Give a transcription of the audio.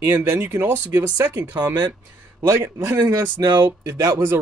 And then you can also give a second comment letting us know if that was a